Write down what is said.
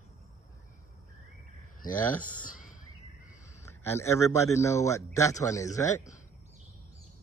Yes. And everybody know what that one is, right?